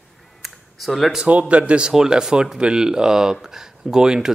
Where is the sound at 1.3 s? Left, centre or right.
Right.